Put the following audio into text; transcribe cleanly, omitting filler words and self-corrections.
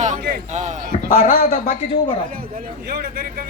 हा, राहा आता, बाकीचे उभं राहा.